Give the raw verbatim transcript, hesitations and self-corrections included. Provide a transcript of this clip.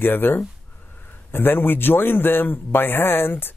Together, and then we join them by hand.